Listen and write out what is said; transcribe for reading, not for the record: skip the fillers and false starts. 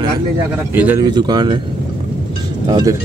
इधर भी दुकान है, आप देख।